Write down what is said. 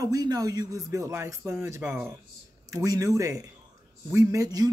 We know you was built like SpongeBob. We knew that. We met you.